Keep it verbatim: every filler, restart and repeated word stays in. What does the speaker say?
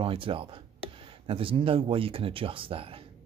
Rides up. Now there's no way you can adjust that.